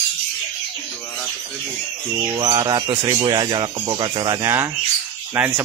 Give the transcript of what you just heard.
200.000. 200.000 ya jalak kebo gacorannya. Nah, ini.